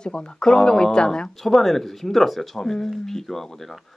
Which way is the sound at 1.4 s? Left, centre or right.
Centre.